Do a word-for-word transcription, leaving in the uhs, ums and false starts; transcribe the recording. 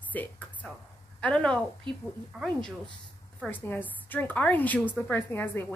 sick. So I don't know, people eat orange juice first thing as drink orange juice the first thing as they wake.